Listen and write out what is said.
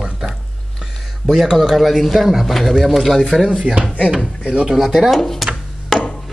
Puerta. Voy a colocar la linterna para que veamos la diferencia en el otro lateral.